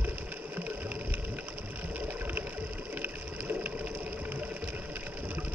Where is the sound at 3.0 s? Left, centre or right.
Right.